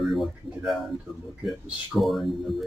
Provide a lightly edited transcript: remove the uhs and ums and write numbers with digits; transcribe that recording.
Everyone can get on to look at the scoring and the